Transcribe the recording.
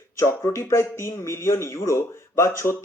চক্রটি প্রায় 3 million euro বা